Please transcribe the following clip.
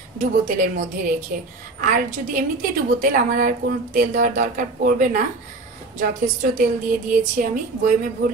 ডুবো তেলের মধ্যে রেখে। আর যদি এমনিতেই ডুবো তেল, আমার আর কোনো তেল দেওয়ার দরকার পড়বে না, যথেষ্ট তেল দিয়ে দিয়েছি আমি। বয়মে।